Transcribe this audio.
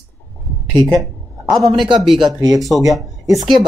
ठीक है। अब हमने कहा b का 3x हो गया। इसके